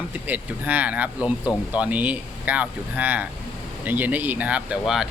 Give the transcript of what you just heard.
31.5 นะครับ ลมส่งตอนนี้ 9.5 ยังเย็นได้อีกนะครับ แต่ว่า